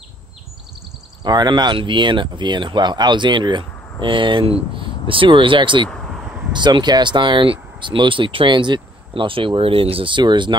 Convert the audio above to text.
All right, I'm out in Vienna, wow, Alexandria. And the sewer is actually some cast iron, mostly transit, and I'll show you where it ends. The sewer is